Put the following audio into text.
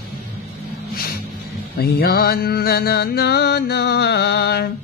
Ayan, na na na na.